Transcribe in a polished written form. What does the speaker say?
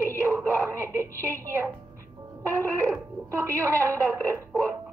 Eu, Doamne, de ce eu? Dar tot eu mi-am dat răspuns.